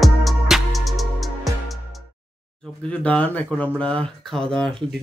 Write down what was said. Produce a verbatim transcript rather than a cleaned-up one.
সব কিছু ডান, এখন আমরা খাওয়া দাওয়া।